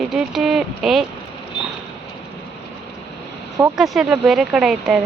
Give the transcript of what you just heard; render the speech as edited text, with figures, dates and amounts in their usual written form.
ಏ, ಫೋಕಸ್ ಎಲ್ಲ ಬೇರೆ ಕಡೆ ಐತೆ.